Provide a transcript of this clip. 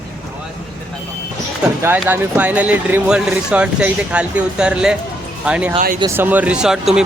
तर गायज, आम्ही finally dream world रिसॉर्टच्या इथे खालती उतरले आणि हा इथे समोर रिसॉर्ट तुम्ही.